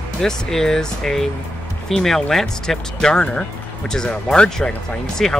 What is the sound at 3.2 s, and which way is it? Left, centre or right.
Speech, left.